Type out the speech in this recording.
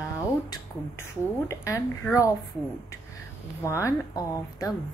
About cooked food and raw food. One of the